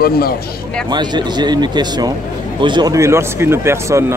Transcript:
Bonne marche. Moi, j'ai une question. Aujourd'hui, lorsqu'une personne